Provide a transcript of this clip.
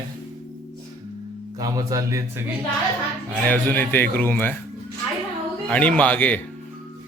कामं चालली आहेत सगळी. आणि अजून इथे एक रूम आहे आणि मागे.